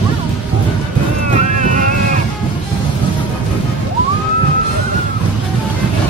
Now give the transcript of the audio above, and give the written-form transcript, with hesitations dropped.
(no speech)